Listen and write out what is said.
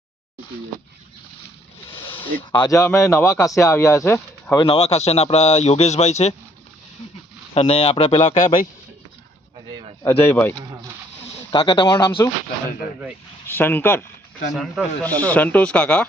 આજે અમે નવા ખાસિયા આવ્યા છે. હવે નવા ખાસિયાના આપણા યોગેશભાઈ છે અને આપણે પેલા કયા ભાઈ? અજયભાઈ. કાકા, તમારું નામ શું? શંકર, સંતોષ કાકા.